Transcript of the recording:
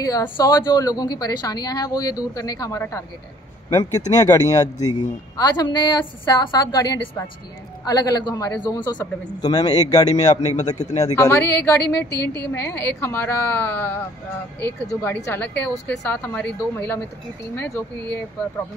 100 जो लोगों की परेशानियां हैं वो ये दूर करने का हमारा टारगेट है। मैम, कितनी गाड़ियां आज दी गई हैं? आज हमने 7 गाड़ियां डिस्पैच की हैं, अलग अलग हमारे जोन्स और सब डिवीजन। तो मैम, एक गाड़ी में आपने मतलब कितने अधिकारी? हमारी एक गाड़ी में 3 टीम है। एक हमारा एक जो गाड़ी चालक है, उसके साथ हमारी 2 महिला मित्र की टीम है जो कि ये प्रॉब्लम।